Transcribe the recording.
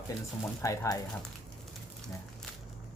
เป็นสมุนไพรไทยครับ เนี่ย